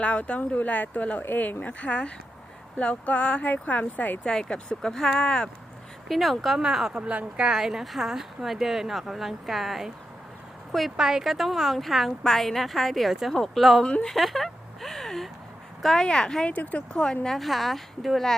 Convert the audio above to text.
เราต้องดูแลตัวเราเองนะคะ แล้วก็ให้ความใส่ใจกับสุขภาพ พี่หน่งก็มาออกกำลังกายนะคะ มาเดินออกกำลังกาย คุยไปก็ต้องมองทางไปนะคะ เดี๋ยวจะหกล้ม ก็อยากให้ทุกๆคนนะคะ ดูแล